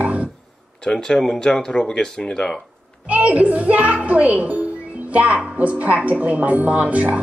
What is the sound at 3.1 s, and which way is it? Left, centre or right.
A woman's voice, right.